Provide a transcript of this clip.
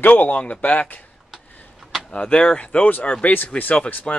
Go along the back there. Those are basically self-explanatory.